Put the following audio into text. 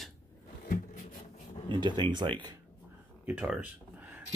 Into things like guitars.